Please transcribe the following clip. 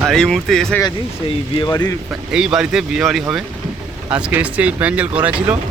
আর এই মুহূর্তে এসে গেছি সেই বিয়েবাড়ির, এই বাড়িতে বিয়েবাড়ি হবে আজকে। এসছে, এই প্যান্ডেল করা ছিল।